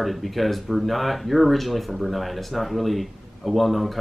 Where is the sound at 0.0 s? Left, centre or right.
Centre.